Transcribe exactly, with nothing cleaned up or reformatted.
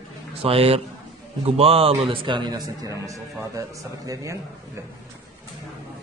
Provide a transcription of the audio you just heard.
صاير قبال ال scalenus anterior muscle، فهذا subclavian vein.